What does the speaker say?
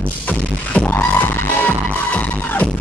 (no speech)